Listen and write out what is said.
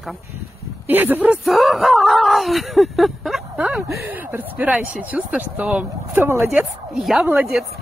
И это просто распирающее чувство, что кто молодец, я молодец.